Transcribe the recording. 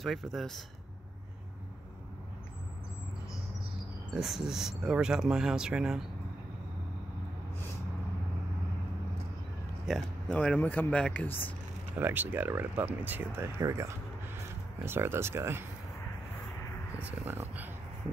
Wait for this. This is over top of my house right now. Yeah, no wait, I'm gonna come back because I've actually got it right above me too, but here we go. I'm gonna start with this guy. Let's zoom out.